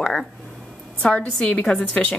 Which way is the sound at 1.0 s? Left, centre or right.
Left.